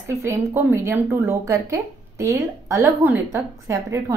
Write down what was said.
की फ्लेम को medium to low करके तेल अलग होने तक, सेपरेट होने।